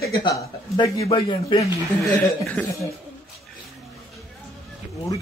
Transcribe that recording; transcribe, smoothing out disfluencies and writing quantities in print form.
Ducky Bhai and family.